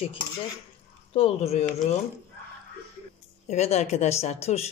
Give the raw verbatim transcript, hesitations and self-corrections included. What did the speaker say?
Şekilde dolduruyorum. Evet arkadaşlar, turşu.